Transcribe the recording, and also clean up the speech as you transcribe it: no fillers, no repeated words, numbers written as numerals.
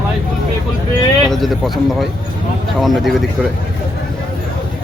আপনাদের যদি পছন্দ হয় সামান্য দিক ওদিক করে।